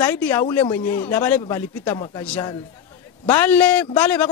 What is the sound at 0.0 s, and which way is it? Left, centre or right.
Speech, centre.